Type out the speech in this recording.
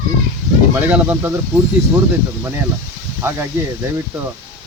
ಈ ಮಳೆಗಾಲ ಬಂತಂದ್ರೆ ಪೂರ್ತಿ ಸೋರ್ತೈತೆ ಅದು ಮನೆಯೆಲ್ಲ. ಹಾಗಾಗಿ ದಯವಿಟ್ಟು.